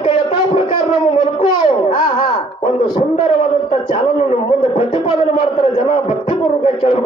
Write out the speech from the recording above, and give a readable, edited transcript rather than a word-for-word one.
ಯಥಾ ಪ್ರಕಾರ ನಮ್ಮ ಮಲ್ಕು ಒಂದು ಸುಂದರವಾದಂತ ಚಾಲನ ಮುಂದೆ ಪ್ರತಿಪಾದನೆ ಮಾಡ್ತಾರೆ. ಜನ ಭಕ್ತಿಪೂರ್ವಕ ಕೇಳಬೇಕು.